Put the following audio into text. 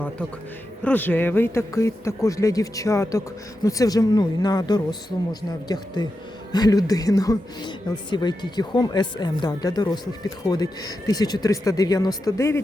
Рожевий такий також для дівчаток. Ну, це вже, ну, і на дорослу можна вдягти людину. LC Waikiki Home SM, да, для дорослих підходить. 1399.